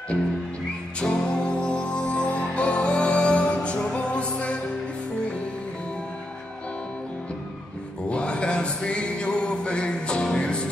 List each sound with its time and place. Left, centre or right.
0.9 s music: centre
8.1 s music: left